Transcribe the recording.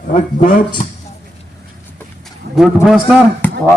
Good good booster.